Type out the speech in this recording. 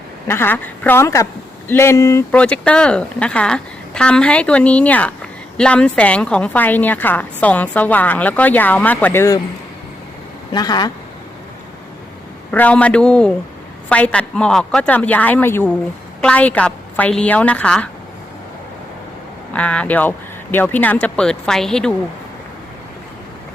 นะคะ พร้อมกับเลนส์โปรเจคเตอร์นะคะทำให้ตัวนี้เนี่ยลำแสงของไฟเนี่ยค่ะส่องสว่างแล้วก็ยาวมากกว่าเดิม นะคะ เรามาดูไฟตัดหมอกก็จะย้ายมาอยู่ใกล้กับไฟเลี้ยวนะคะ เดี๋ยวพี่น้ำจะเปิดไฟให้ดู